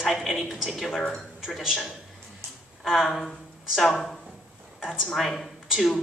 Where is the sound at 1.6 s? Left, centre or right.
Centre.